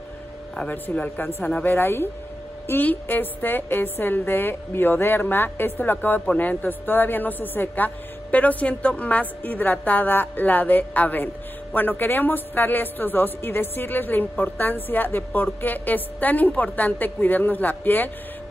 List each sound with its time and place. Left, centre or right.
0.6 s a man's voice: left